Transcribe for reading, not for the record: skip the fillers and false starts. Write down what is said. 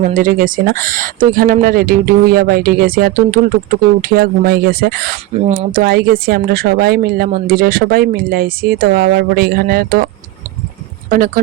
মন্দিরে গেছি না। তো এখানে আমরা রেডি উডি হইয়া বাইরে গেছি, আর তুনতুল টুকটুকে উঠিয়া ঘুমাই গেছে। তো আই গেছি আমরা সবাই মিল্লা মন্দিরে, সবাই মিল্লাইছি। তো আবার পরে এখানে তো অনেকক্ষণ।